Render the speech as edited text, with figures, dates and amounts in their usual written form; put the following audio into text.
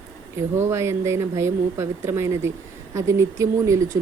యెహోవాయందైన భయము పవిత్రమైనది, అది నిత్యము నిలుచును.